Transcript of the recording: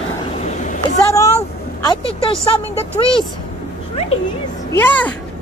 Is that all? I think there's some in the trees. Trees? Yeah.